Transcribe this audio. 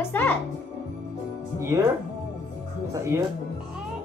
What's that? Ear? Is that ear?